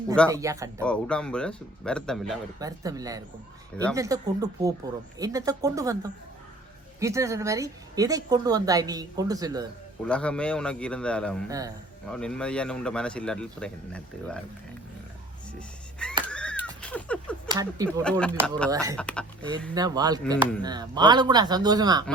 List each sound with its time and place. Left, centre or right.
0.3 s a woman's voice: centre
0.9 s speech: centre
2.6 s a woman's voice: centre
10.0 s speech: centre
11.4 s a woman's voice: centre
12.0 s speech: centre
15.5 s music: centre
16.2 s neigh: centre
17.5 s speech: centre
18.0 s speech: centre
18.3 s a woman's voice: centre
18.9 s speech: centre
19.7 s a woman's voice: centre